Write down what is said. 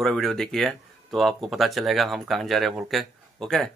पूरा वीडियो देखिए तो आपको पता चलेगा हम कहाँ जा रहे हैं बोल के। ओके।